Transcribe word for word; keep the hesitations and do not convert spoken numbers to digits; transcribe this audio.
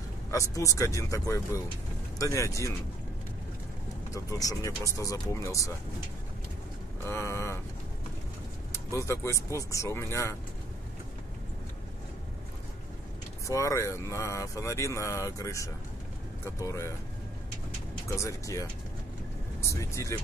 А спуск один такой был. Да не один. Это тот, что мне просто запомнился. А, был такой спуск, что у меня фары на фонари на крыше, которые в козырьке, светили.